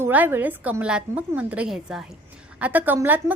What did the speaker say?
16 वेळेस कमलात्मक मंत्र घ्यायचा आहे. आता कमलात्मक.